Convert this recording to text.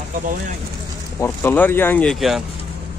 Orqa balon yangi. Orqalar yangi ekan.